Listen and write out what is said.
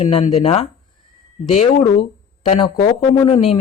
నందున దేవుడు తన కోపమును నీ.